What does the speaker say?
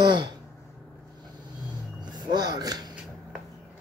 Fuck.